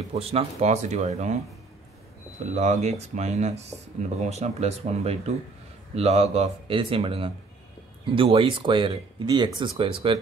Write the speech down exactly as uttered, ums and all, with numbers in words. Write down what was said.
போச்சுன்னா பாசிட்டிவ் ஆகிடும். So log x minus இந்த பக்கம் போச்சுன்னா plus one by two log of L C M எடுங்க. இது ஒய் ஸ்கொயர், இது X square. Square.